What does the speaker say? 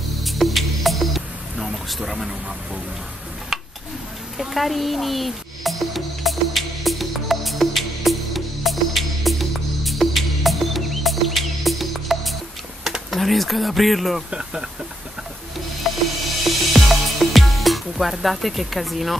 No, ma questo ramen è una bomba. Che carini! Non riesco ad aprirlo. Guardate che casino.